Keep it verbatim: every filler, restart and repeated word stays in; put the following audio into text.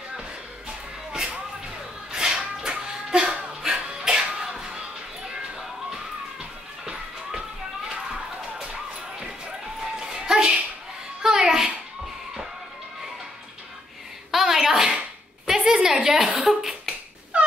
Okay. Oh my god. Oh my god. This is no joke.